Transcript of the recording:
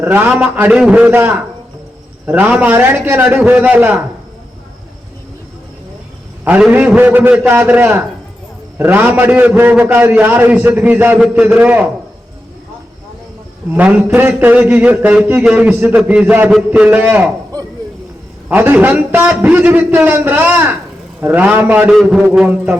ರಾಮ ಅಡಿಗೆ ಹೋದ, ರಾಮ ಅರಣ್ಯಕ್ಕೆ ಅಡಿಗೆ ಹೋದಲ್ಲ. ಅಡವಿಗೆ ಹೋಗಬೇಕಾದ್ರ, ರಾಮ ಅಡವಿಗೆ ಹೋಗ್ಬೇಕಾದ್ರೆ ಯಾರ ವಿಷದ ಬೀಜ ಬಿತ್ತಿದ್ರು? ಮಂತ್ರಿ ಕೈಕಿಗೆ ವಿಷದ ಬೀಜ ಬಿತ್ತಿಲ್ಲ. ಅದು ಎಂತ ಬೀಜ ಬಿತ್ತಿಲ್ಲ ಅಂದ್ರ ರಾಮ ಅಡಿಗೆ ಹೋಗುವಂತ.